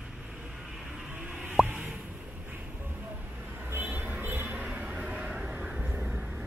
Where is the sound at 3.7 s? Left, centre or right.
Right.